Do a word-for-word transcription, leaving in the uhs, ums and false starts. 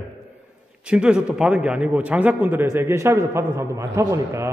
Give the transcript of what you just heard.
진도에서 또 받은 게 아니고 장사꾼들에서 애견샵에서 받은 사람도 많다 보니까.